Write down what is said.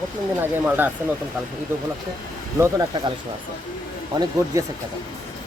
3 দিন আগে মালটা আসছে, নতুন কালেকশন, ঈদ উপলক্ষে নতুন একটা কালেকশন আসছে, অনেক গর্জিয়াস একটা কালেকশন।